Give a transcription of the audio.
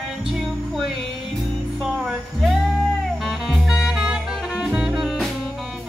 You queen for a day?